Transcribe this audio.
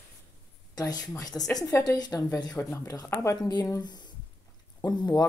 Gleich mache ich das Essen fertig, dann werde ich heute Nachmittag arbeiten gehen. Und morgen